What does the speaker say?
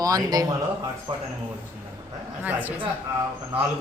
బాగుంది. బొమ్మలో హాట్స్పాట్ అనే మూవీ వచ్చింది అనమాట. యాక్చువల్గా ఒక నాలుగు.